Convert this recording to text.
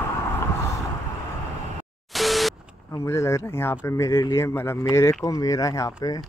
और मुझे लग रहा है यहाँ पे मेरे लिए, मतलब मेरे को मेरा यहाँ पे।